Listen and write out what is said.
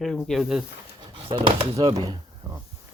Giełdę starości zrobię. O.